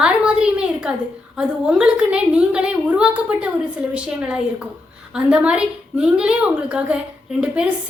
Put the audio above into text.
யார் மாதிரியுமே இருக்காது. அது உங்களுக்குன்னே நீங்களே உருவாக்கப்பட்ட ஒரு சில விஷயங்களாக இருக்கும். அந்த மாதிரி நீங்களே உங்களுக்காக ரெண்டு பேரும்.